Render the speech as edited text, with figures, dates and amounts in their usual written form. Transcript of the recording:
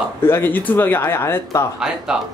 유튜브 이야기 아예 안 했다. 안 했다.